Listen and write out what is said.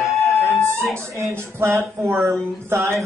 And 6-inch platform thigh.